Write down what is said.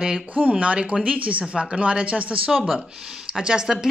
Cum, nu are condiții să facă, nu are această sobă, această